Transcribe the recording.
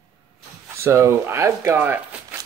So I've got